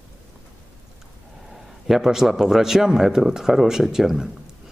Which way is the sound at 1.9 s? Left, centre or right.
Centre.